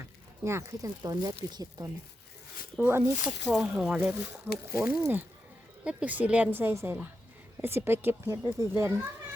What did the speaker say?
ยากคือจั่งตอนยายปิ๊กเฮ็ดตอนนั้น โอ้ อันนี้ก็พอห่อแล้วทุกคนเนี่ย ยายปิ๊กสิแล่นใส่ไสล่ะ แล้วสิไปเก็บเห็ด แล้วสิแล่น